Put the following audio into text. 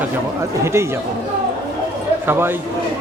যাব, হেঁটেই যাব। সবাই।